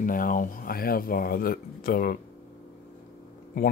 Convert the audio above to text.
Now I have the one.